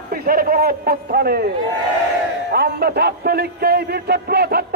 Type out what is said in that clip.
24-এর গণ অভ্যুত্থানে আমরা ছাত্রলীগকে এই বীরচট্ট ছাত্র।